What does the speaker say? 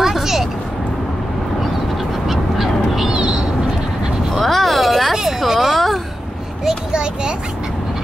Watch it. Whoa, that's cool. They can go like this.